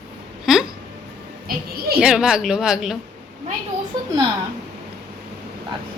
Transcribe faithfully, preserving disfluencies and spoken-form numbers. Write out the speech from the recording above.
হ্যাঁ, ভাগলো ভাগলো। ভাই, এটা ওষুধ না।